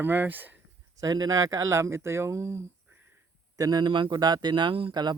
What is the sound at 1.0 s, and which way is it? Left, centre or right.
Speech, right.